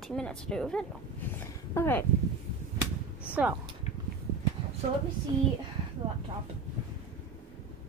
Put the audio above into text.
Minutes to do a video. Okay, so let me see the laptop.